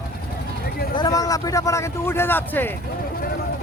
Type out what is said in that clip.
শেরে বাংলা পিঠাপাড়া কিন্তু উঠে যাচ্ছে।